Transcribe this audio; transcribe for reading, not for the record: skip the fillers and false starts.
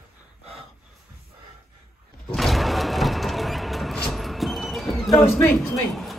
No, it's me, it's me.